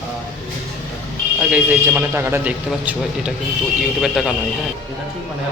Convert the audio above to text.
আর guys, এই যে মানে টাকাটা দেখতে পাচ্ছ, এটা কিন্তু ইউটিউবের টাকা নয়, হ্যাঁ, এটা ঠিক মানে।